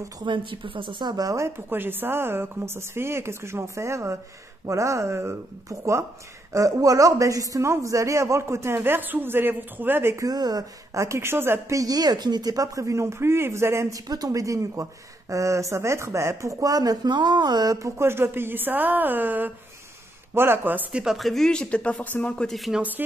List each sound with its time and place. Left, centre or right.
1.0 s speech: right
1.7 s a man's voice: right
10.3 s speech: right
10.9 s a man's voice: right
11.7 s speech: right
13.9 s speech: right
17.7 s a woman's voice: right
20.9 s speech: centre
22.8 s a woman's voice: right